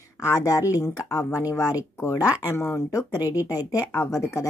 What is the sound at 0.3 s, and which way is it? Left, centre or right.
Speech, left.